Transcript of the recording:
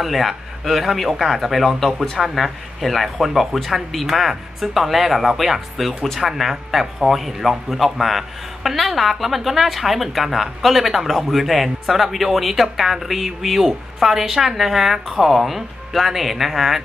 เลยอะเออถ้ามีโอกาสจะไปลองตัว cushion นะ เห็นหลายคนบอก cushion ดีมาก ซึ่งตอนแรกอะเราก็อยากซื้อ cushion นะ แต่พอเห็นรองพื้นออกมา มันน่ารักแล้วมันก็น่าใช้เหมือนกันอะก็เลยไปตามรองพื้นแทนสำหรับวิดีโอนี้กับการรีวิว foundation นะฮะของ Laneige นะฮะ